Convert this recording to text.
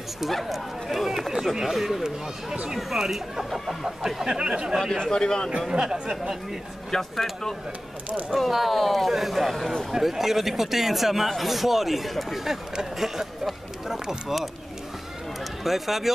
Scusa. Si impari. Fabio, sto arrivando. Ti aspetto. Oh. Bel tiro di potenza, ma fuori. Troppo forte. Vai Fabio.